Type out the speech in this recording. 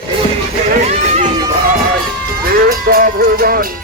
ভুবন।